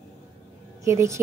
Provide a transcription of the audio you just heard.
ये देखिए।